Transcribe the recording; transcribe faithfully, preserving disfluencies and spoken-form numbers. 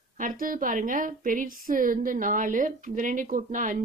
அடுத்தது பாருங்க, பெருசு வந்து நாலு, இது ரெண்டையும் கூட்டினா அஞ்சு.